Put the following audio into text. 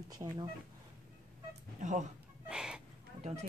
Channel. Oh, don't take.